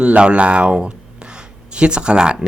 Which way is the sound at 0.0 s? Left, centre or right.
Right.